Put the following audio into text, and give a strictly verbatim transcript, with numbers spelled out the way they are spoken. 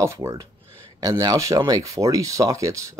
Southward. And thou shalt make forty sockets.